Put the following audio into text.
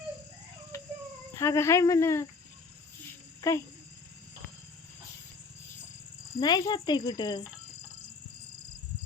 हा ग, हाय म्हण. काय नाही जाते कुठं.